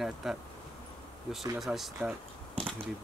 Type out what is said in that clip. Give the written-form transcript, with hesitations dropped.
Että jos sillä saisi sitä hyvin.